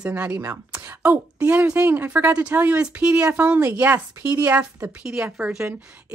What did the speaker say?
In that email. Oh, the other thing I forgot to tell you is PDF only. Yes, PDF, the PDF version.